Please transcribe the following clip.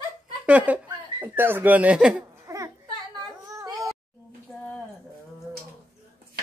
Entek segone.